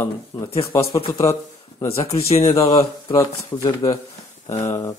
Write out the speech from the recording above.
Мына техпаспорту турат, мына заключение дагы турат бул жерде.